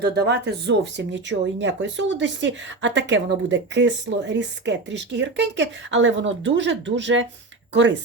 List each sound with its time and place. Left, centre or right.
0.0 s speech: right